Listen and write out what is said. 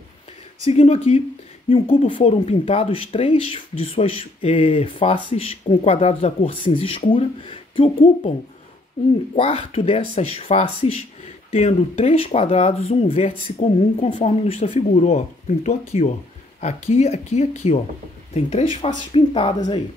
Seguindo aqui, em um cubo foram pintados três de suas faces com quadrados da cor cinza escura, que ocupam um quarto dessas faces, tendo três quadrados, um vértice comum, conforme ilustra a figura. Ó, pintou aqui, ó. Aqui, aqui, aqui, ó. Tem três faces pintadas aí.